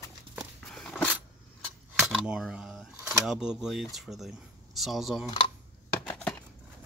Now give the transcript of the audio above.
Some more Diablo blades for the Sawzall.